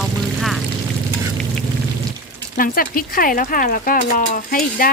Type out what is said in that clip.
มือค่ะ หลังจากพลิกไข่แล้วค่ะ แล้วก็รอให้อีกด้าน